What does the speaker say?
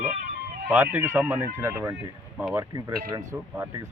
పార్టీకి సంబంధించినటువంటి మా వర్కింగ్ ప్రెసిడెంట్స్, పార్టీకి.